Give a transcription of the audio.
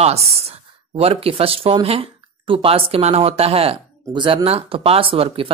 पास verb की first form है। To पास के माना होता है गुजरना, तो पास वर्ब की।